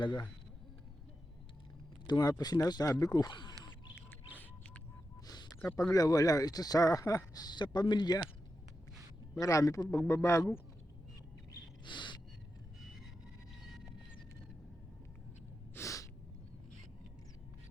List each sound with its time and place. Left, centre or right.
0.0 s speech: left
2.0 s speech: left
5.9 s speech: left
9.3 s speech: left
11.9 s gasp: left
15.7 s gasp: left